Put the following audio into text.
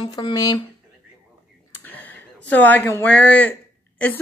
From me so I can wear it. It's